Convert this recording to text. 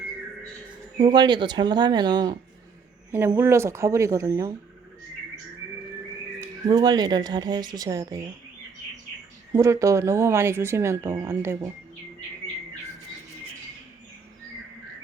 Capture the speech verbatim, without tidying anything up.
물 관리도 잘못하면은 얘네 물러서 가버리거든요. 물 관리를 잘 해주셔야 돼요. 물을 또 너무 많이 주시면 또 안 되고.